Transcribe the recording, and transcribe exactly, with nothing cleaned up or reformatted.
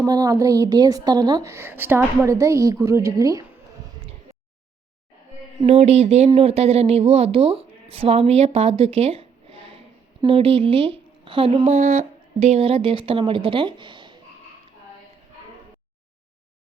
ಅಂದರೆ ಈ ದೇವಸ್ಥಾನನ ಸ್ಟಾರ್ಟ್ ಮಾಡಿದ್ದೆ ಈ ಗುರೂಜಿ. ನೋಡಿ, ಇದೇನು ನೋಡ್ತಾ ಇದ್ದೀರಾ ನೀವು, ಅದು ಸ್ವಾಮಿಯ ಪಾದುಕೆ. ನೋಡಿ, ಇಲ್ಲಿ ಹನುಮ ದೇವರ ದೇವಸ್ಥಾನ ಮಾಡಿದ್ದಾರೆ.